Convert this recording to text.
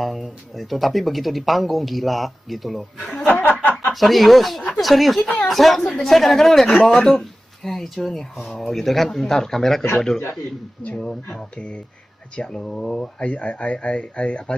Itu, tapi begitu di panggung gila gitu loh. Serius, serius. Saya kadang-kadang lihat di bawah tuh, "Hey Icun, 你好," gitu kan. Ntar kamera ke gua dulu. Icun, oke. Ciak lo, I apa.